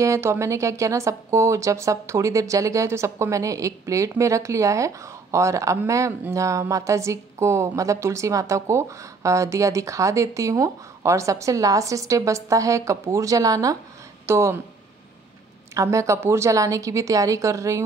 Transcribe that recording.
हैं। तो अब मैंने क्या किया ना, सबको जब सब थोड़ी देर जल गए तो सबको मैंने एक प्लेट में रख लिया है। और अब मैं माता जी को मतलब तुलसी माता को दिया दिखा देती हूँ। और सबसे लास्ट स्टेप बचता है कपूर जलाना। तो अब मैं कपूर जलाने की भी तैयारी कर रही हूँ।